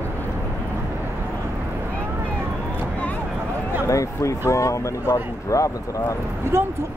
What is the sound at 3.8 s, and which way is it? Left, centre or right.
Speech, left.